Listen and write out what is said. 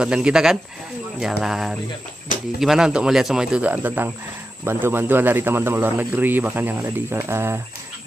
Konten kita kan jalan. Jadi gimana untuk melihat semua itu tentang bantu-bantuan dari teman-teman luar negeri, bahkan yang ada di